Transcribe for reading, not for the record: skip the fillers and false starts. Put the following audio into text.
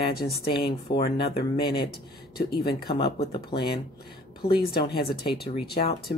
Imagine staying for another minute to even come up with a plan. Please don't hesitate to reach out to